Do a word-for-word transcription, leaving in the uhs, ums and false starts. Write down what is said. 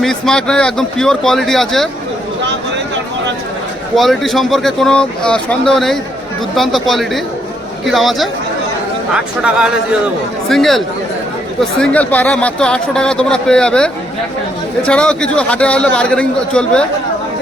Mismark নেই, একদম pure quality আছে। কোয়ালিটি সম্পর্কে কোনো আহ, সন্দেহ নেই, দুর্দান্ত কোয়ালিটি। কি দাম আছে? আটশো টাকা হলে দিয়ে দেবো। সিঙ্গেল তো সিঙ্গেল পায়রা মাত্র আটশো টাকা তোমরা পেয়ে যাবে। এছাড়াও কিছু হাটে হলে বার্গেনিং চলবে।